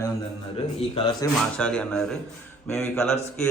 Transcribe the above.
ఉంది అన్నారు. ఈ కలర్సే మార్చాలి అన్నారు. మేము ఈ కలర్స్కి.